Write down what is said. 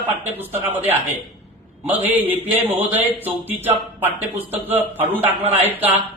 पाठ्यपुस्तकामध्ये आहे. मग हे एपीआय महोदय चौथीच्या पाठ्यपुस्तक फाडून टाकणार आहेत का?